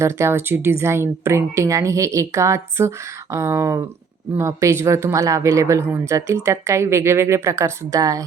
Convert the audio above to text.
त्यावरची design, printing आणि हे एकाच पेजवर तुम्हाला अवेलेबल होऊन जातील. त्यात काही वेगळे वेगळे प्रकारसुद्धा आहे.